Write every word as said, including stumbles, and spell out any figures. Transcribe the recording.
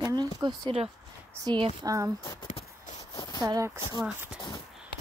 I'm gonna go see, the, see if um FedEx left.